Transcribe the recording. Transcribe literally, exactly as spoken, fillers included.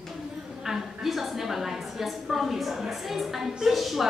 And Jesus never lies. He has promised. He says, and be sure.